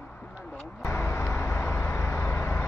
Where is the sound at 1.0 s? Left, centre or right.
Left.